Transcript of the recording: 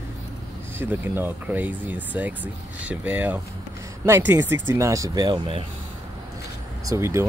She looking all crazy and sexy. Chevelle. 1969 Chevelle, man. So we doing.